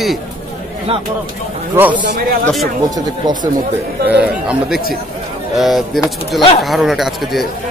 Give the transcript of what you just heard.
Cross. দর্শক বলছে যে ক্রসের মধ্যে আমরা দেখছি দিনাজপুর জেলার কাহারোলহাটে আজকে যে